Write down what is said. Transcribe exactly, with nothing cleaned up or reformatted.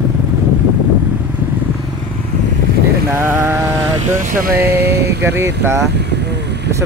Yun na, doon sa may garita, doon sa